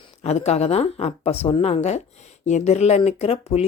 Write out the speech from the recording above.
அதுக்காக தான் அப்போ சொன்னாங்க, எதிரில் நிற்கிற புலி.